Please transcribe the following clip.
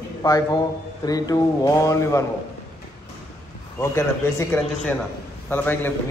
5 4 3 2 only 1 more. ఓకేనా? Basic crunches ఏనా? తలపైకి లేపు.